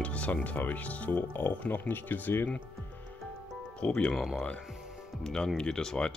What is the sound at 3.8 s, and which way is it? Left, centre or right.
Speech, centre.